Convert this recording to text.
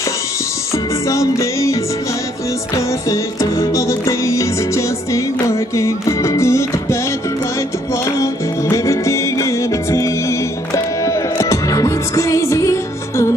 Some days life is perfect, other days it just ain't working. The good, the bad, the right, the wrong, and everything in between. It's crazy.